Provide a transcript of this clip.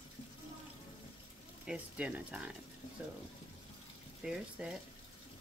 It's dinner time. So there's that.